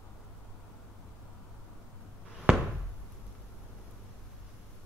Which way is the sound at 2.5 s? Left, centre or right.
Right.